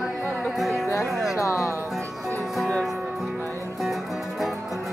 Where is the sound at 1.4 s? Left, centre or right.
Left.